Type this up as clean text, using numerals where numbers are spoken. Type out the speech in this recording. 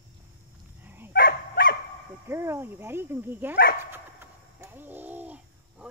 All right. Good girl. You ready? You can get it? Ready?